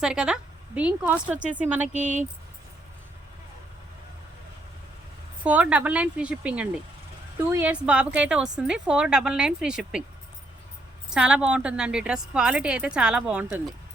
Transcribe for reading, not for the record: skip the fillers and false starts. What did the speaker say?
సరే కదా, దీని కాస్ట్ వచ్చేసి మనకి 499 ఫ్రీ షిప్పింగ్ అండి. 2 ఇయర్స్ బాబుకి అయితే వస్తుంది. 499 free shipping. చాలా బాగుంటుందండి డ్రెస్ క్వాలిటీ అయితే చాలా బాగుంటుంది.